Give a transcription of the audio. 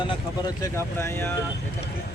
ખબર જ છે કે આપણે અહીંયા એકત્રિત.